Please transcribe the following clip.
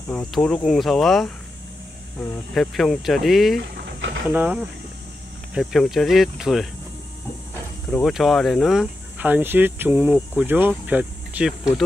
도로공사와 100평짜리 하나, 100평짜리 둘, 그리고 저 아래는 한시 중목구조 볏짚부두.